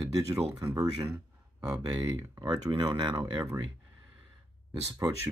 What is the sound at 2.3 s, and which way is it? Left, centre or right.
Speech, right.